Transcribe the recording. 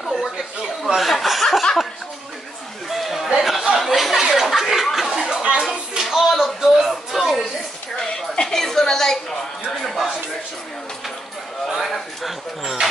Coworker kill me. Then he come in here and he see all of those tools. He's gonna like. You're gonna buy.